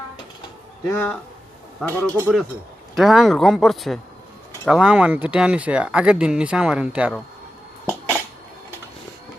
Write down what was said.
টেহা তারপরে কম পড়ে আছে। টেহা আঙ্গুর কম পড়ছে। কাল আমার টেহা নিছে, আগের দিন নিছে আমার এনতে আরো।